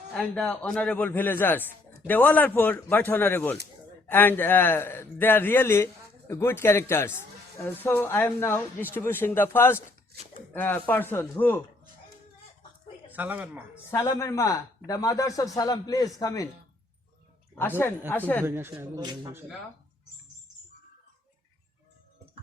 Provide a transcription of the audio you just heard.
And the honorable villagers. They all are poor but honorable, and they are really good characters. So I am now distributing the first person who? সালামের মা। Salam ma, the mothers of Salam, please come in. আসেন, আসেন।